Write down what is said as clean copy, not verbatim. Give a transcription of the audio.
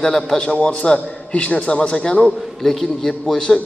Maydalab tashlab yuborsa hech narsa emas ekan-u, lekin yeb qo'ysa.